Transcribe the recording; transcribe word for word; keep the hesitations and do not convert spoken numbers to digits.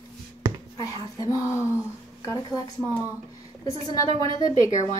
I have them all. Gotta collect them all. This is another one of the bigger ones.